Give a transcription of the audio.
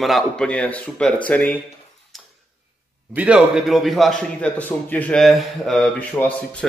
Znamená úplně super ceny. Video, kde bylo vyhlášení této soutěže, vyšlo asi před